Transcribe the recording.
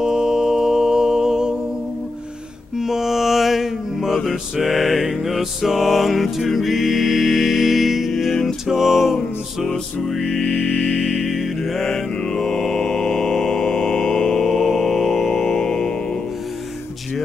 My mother sang a song to me in tones so sweet and low.